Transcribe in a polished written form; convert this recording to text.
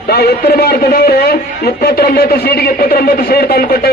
ನಾವು ಉತ್ತರ ಭಾರತದವರು 29 ಸೀಟಿಗೆ 29 ಸೀಟ್ ತಂದು ಕೊಟ್ಟೇವೆ.